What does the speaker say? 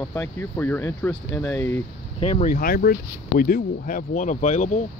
Thank you for your interest in a Camry Hybrid. We do have one available.